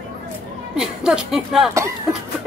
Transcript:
Tatay na.